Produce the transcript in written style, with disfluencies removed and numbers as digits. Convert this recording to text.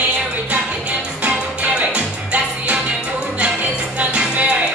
Mary, drop the M's for Eric. That's the only rule that is contrary.